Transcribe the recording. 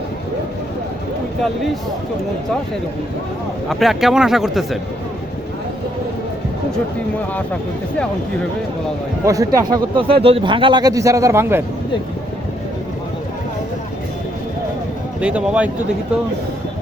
45, 50 এরকম। আপনি কেমন আশা করতেছেন? 65 আশা করতেছি, এখন কি হবে বলা যায়। 65 আশা করতেছে, যদি ভাঙা লাগে 2-4 হাজার ভাঙবেন। দেখি। দেখি তো বাবা, একটু দেখি তো।